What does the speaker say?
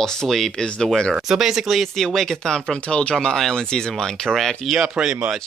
Asleep is the winner. So basically, it's the Awake-a-thon from Total Drama Island Season 1, correct? Yeah, pretty much.